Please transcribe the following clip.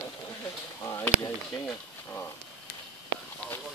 啊，伊就行啊，啊。